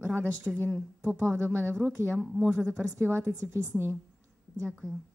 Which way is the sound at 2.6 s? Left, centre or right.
Centre.